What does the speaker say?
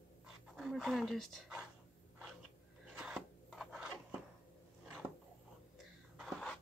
And we're going to just